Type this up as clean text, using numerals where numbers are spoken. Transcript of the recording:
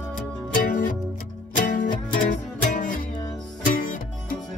Desde hace unos días no sé.